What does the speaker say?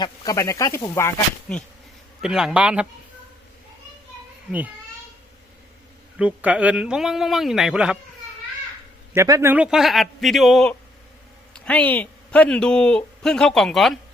ครับกับบรรยากาศที่ผมวางครับนี่ เป็นหลังบ้านครับ นี่ ลูกกระเอิญว่างๆว่างๆอยู่ไหนพุ่นละครับ เดี๋ยวแป๊บหนึ่งลูกพ่ออัดวิดีโอ ให้เพื่อนดูเพิ่งเข้ากล่องก่อน